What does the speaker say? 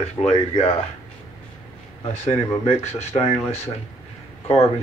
Blade guy. I sent him a mix of stainless and carbon.